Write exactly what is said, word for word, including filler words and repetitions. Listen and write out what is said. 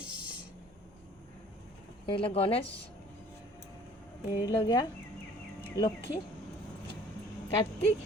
এই হলো গণেশ, এই হলো গিয়া লক্ষ্মী, কার্তিক।